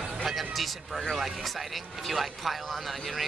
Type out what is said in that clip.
Like a decent burger, like exciting. If you like pile on the onion rings.